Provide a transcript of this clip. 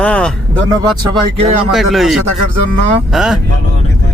ধন্যবাদ সবাইকে আমাদের পাশে থাকার জন্য। হ্যাঁ।